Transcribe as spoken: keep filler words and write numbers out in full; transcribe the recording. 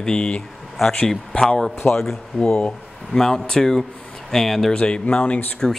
The actually power plug will mount to, and there's a mounting screw.